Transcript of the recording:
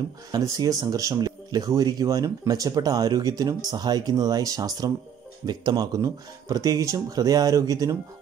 മാനസിക സംഘർഷം ലഘൂകരിക്കുവാനും മെച്ചപ്പെട്ട ആരോഗ്യത്തിനും സഹായിക്കുന്നതായി ശാസ്ത്രം വ്യക്തമാക്കുന്നു. പ്രത്യേകിച്ചും ഹൃദയാരോഗ്യത്തിനും.